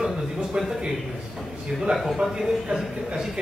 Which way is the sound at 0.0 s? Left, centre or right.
Centre.